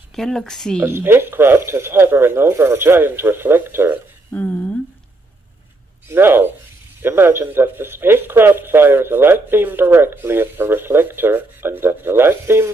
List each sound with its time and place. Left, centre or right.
0.1 s speech: centre
0.8 s speech: right
4.3 s a sound: left
6.0 s speech: right